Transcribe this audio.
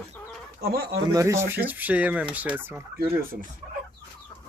Ama aradaki Bunlar farkı hiçbir şey yememiş resmen. görüyorsunuz.